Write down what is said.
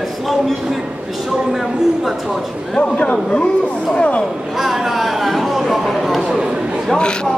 Slow music and show them that move I taught you, man. What kind of moves? No. All right, hold on. Y'all.